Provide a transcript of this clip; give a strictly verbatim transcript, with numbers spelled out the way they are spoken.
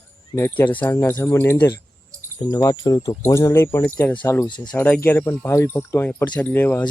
ને અત્યારે સાંજના સમયની અંદર તમને વાત કરું તો ભોજનાલય પણ અત્યારે ચાલુ છે. સાડા અગિયારે પણ ભાવિ ભક્તો અહીંયા પ્રસાદ લેવા.